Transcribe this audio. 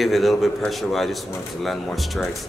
Give it a little bit of pressure, but I just wanted to land more strikes.